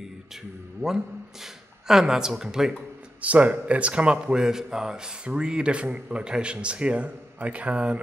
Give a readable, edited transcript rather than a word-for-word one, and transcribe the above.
2, 1, and that's all complete. So it's come up with three different locations here. I can